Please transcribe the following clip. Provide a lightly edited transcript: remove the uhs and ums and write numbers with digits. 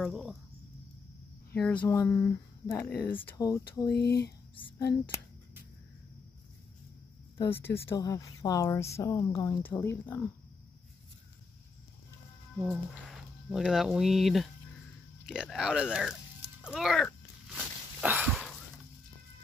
Horrible. Here's one that is totally spent. Those two still have flowers, so I'm going to leave them. Oh, look at that weed. Get out of there. Oh.